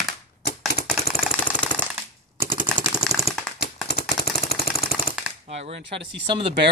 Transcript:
All right, we're going to try to see some of the barrel.